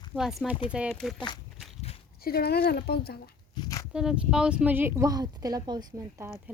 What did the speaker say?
वास मातीचा या पुरता. शितोडा नाही झाला, पाऊस झाला. त्याला पाऊस म्हणजे वाहत, त्याला पाऊस म्हणतात.